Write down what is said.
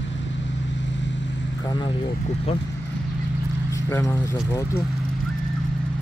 Kanal je okupan, spreman za vodu.